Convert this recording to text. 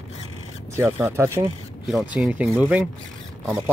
See how it's not touching? You don't see anything moving on the